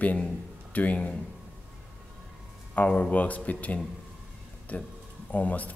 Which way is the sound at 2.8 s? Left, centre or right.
Left.